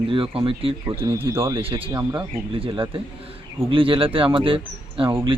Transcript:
কেন্দ্রীয় কমিটির প্রতিনিধি দল এসেছি আমরা হুগলি জেলাতে। হুগলি জেলাতে আমাদের হুগলি।